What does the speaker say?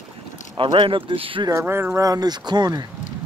I ran up this street, I ran around this corner.